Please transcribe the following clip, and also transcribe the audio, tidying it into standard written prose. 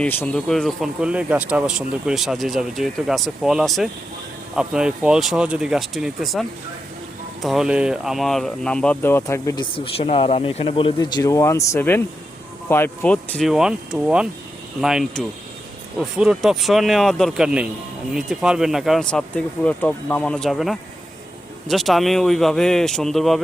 সুন্দর করে রোপণ করলে গাছটা আবার সুন্দর করে সাজিয়ে যাবে। যেহেতু গাছে ফল আছে, আপনার এই ফল সহ যদি গাছটি নিতে চান তাহলে আমার নাম্বার দেওয়া থাকবে ডিসক্রিপশনে। আর আমি এখানে বলে দিই 01754312192। ও পুরো টপ সহ নেওয়ার দরকার নেই, নিতে পারবেন না, কারণ ছাদ থেকে পুরো টপ নামানো যাবে না। জাস্ট আমি ওইভাবে সুন্দরভাবে।